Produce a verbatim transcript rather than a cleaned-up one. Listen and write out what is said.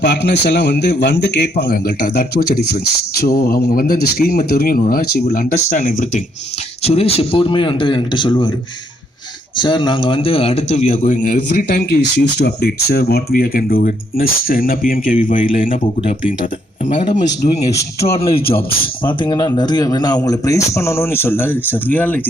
Partners எல்லாம் வந்து வந்து கேட்பாங்க எங்கள்கிட்ட. That was difference. So அவங்க வந்து அந்த ஸ்கீமை தெரியணும்னா she will understand everything. Suresh எப்போதுமே வந்து என்கிட்ட சொல்லுவார், சார், நாங்கள் வந்து அடுத்து we are going, every time he is used to update, sir, what we can do it next, என்ன பிஎம்கேவிஒயில் என்ன போகுது அப்படின்றது. Madam is doing extraordinary jobs. பார்த்தீங்கன்னா நிறைய, வேணா அவங்கள ப்ரைஸ் பண்ணணும்னு சொல்ல, it's reality.